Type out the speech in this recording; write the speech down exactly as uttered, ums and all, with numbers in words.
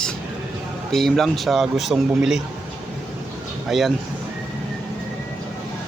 P M lang sa gustong bumili. Ayan.